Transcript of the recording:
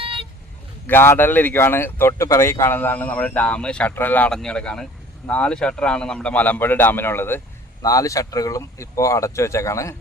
ഗാർഡനിലിരിക്കുവാണ്. തൊട്ട് പിറകെ കാണുന്നതാണ് നമ്മുടെ ഡാം. ഷട്ടറെല്ലാം അടഞ്ഞു കിടക്കാണ്. 4 ഷട്ടറാണ് നമ്മുടെ മലമ്പുഴ ഡാമിനുള്ളത്. 4 ഷട്ടറുകളും ഇപ്പോൾ അടച്ചു വെച്ചേക്കാണ്.